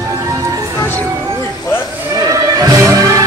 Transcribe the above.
Que montagem ruim, fraquinha.